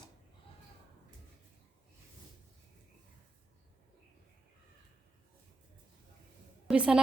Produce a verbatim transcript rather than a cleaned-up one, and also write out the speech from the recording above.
বিছানা।